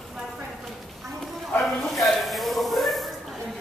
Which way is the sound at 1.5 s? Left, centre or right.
Centre.